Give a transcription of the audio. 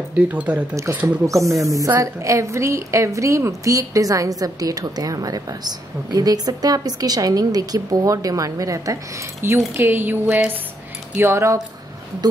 Update होता रहता है, कस्टमर को कब नया मिल सकता है? Sir every week design update होते हैं हमारे पास। ये देख सकते हैं आप, इसकी शाइनिंग देखिए, बहुत डिमांड में रहता है। UK, US, Europe,